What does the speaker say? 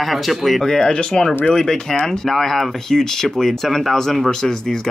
I have chip lead. Okay, I just want a really big hand. Now I have a huge chip lead. 7,000 versus these